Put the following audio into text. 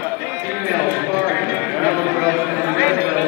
Female sparring, brown belt and red belt.